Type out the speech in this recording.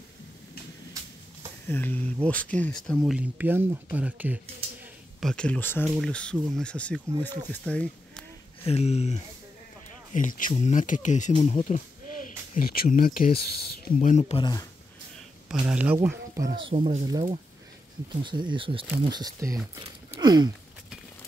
El bosque estamos limpiando para que los árboles suban. Es así como este que está ahí, el chunaque que decimos nosotros. El chunaque es bueno para el agua, para sombra del agua. Entonces eso estamos.